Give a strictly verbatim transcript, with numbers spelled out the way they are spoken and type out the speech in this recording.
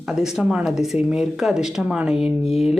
அதிர்ஷ்டமான திசை மேற்கு. அதிர்ஷ்டமான எண் ஏழு.